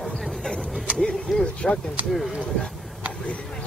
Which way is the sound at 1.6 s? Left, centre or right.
Centre.